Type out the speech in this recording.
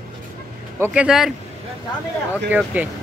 Okay sir, okay okay.